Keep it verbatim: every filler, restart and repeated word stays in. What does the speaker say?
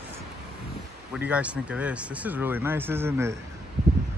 What do you guys think of this? This is really nice, isn't it?